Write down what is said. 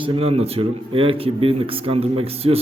İşlemini anlatıyorum. Eğer ki birini kıskandırmak istiyorsanız.